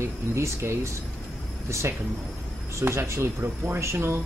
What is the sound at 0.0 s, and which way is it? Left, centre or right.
Speech, right.